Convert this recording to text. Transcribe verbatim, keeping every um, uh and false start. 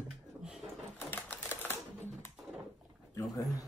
Okay.